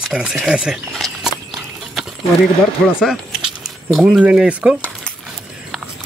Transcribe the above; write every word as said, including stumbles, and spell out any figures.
इस तरह से ऐसे, और एक बार थोड़ा सा गूंद देंगे इसको।